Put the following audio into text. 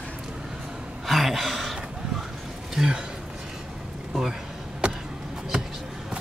All right. 2, 4, 6.